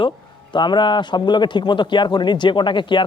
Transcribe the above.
তো আমরা সবগুলোকে ঠিকমতো কেয়ার করিনি, যে কটাকে কেয়ার।